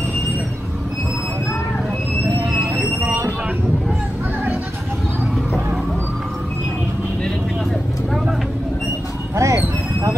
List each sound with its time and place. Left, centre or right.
9.3 s dog: right